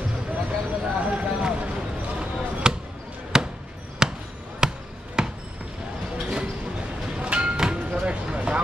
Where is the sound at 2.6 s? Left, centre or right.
Centre.